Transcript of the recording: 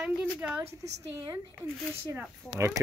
I'm going to go to the stand and dish it up for him. Okay.